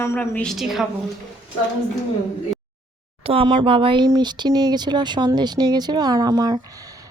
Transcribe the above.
আমরা মিষ্টি খাবো। তো আমার বাবাই মিষ্টি নিয়ে গেছিলো আর সন্দেশ নিয়ে গেছিলো, আর আমার।